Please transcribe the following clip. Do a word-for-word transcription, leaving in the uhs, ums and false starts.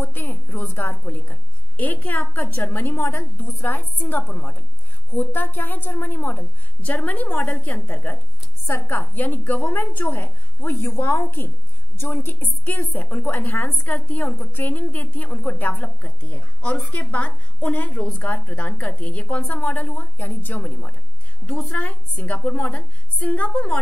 होते हैं रोजगार को लेकर। एक है आपका जर्मनी मॉडल, दूसरा है सिंगापुर मॉडल। होता क्या है Germany model? Germany model के अंतर्गत सरकार यानी गवर्नमेंट जो है वो युवाओं की जो उनकी स्किल्स है उनको एनहांस करती है, उनको ट्रेनिंग देती है, उनको डेवलप करती है और उसके बाद उन्हें रोजगार प्रदान करती है। ये कौन सा मॉडल हुआ? यानी जर्मनी मॉडल। दूसरा है Singapore model. Singapore model.